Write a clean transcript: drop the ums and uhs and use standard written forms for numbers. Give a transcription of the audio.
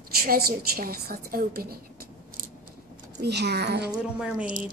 Treasure chest. Let's open it. We have The Little Mermaid.